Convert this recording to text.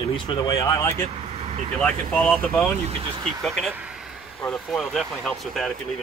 At least for the way I like it. If you like it fall off the bone, you could just keep cooking it. Or the foil definitely helps with that if you leave it.